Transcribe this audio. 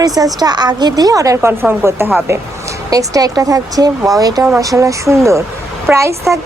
চার্জটা আগে দিয়ে অর্ডার কনফার্ম করতে হবে। নেক্সট একটা থাকছে, ওয়াও, এটাও মাশাআল্লাহ সুন্দর। প্রাইস থাকবে।